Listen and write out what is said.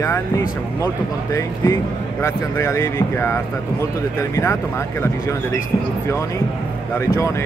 Anni, siamo molto contenti, grazie a Andrea Levi che è stato molto determinato, ma anche alla visione delle istituzioni, la Regione.